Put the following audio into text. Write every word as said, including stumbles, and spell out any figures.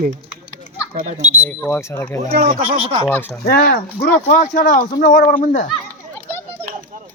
ಕೋವಾಕ್ಸ್ ಆಡಕ್ಕೆ. ಕೋವಾಕ್ಸ್. ಏ ಗುರು, ಕೋಆಕ್ಸ್ ಸುಮ್ಮನೆ ಓಡಬಾರ ಮುಂದೆ.